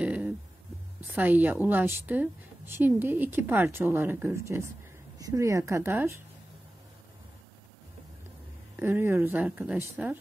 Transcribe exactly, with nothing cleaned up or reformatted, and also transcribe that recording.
sayıya ulaştı. Şimdi iki parça olarak öreceğiz. Şuraya kadar örüyoruz arkadaşlar.